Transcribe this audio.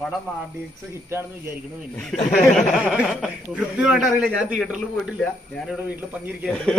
പടം RDX ഹിറ്റാണെന്ന് വിചാരിക്കണു. എനിക്ക് കൃത്യമായിട്ട് അറിയില്ല, ഞാൻ തിയേറ്ററിൽ പോയിട്ടില്ല, ഞാനിവിടെ വീട്ടിൽ പങ്കിരിക്കുകയായിരുന്നു.